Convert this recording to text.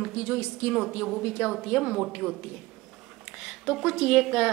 उनकी जो स्किन होती है वो भी क्या होती है, मोटी होती है। तो कुछ ये